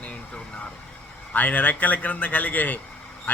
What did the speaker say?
అంటూ ఉన్నారు. ఆయన రెక్కల క్రింద కలిగే.